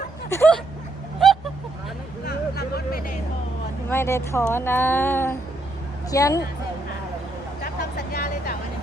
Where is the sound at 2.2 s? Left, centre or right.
Left.